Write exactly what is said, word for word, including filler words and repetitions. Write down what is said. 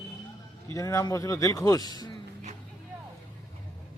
কি জানি নাম বলছিল, দিলখুশ।